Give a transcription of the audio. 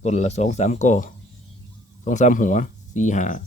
ต้นละสองสามกอ สองสามหัว สี่ห้า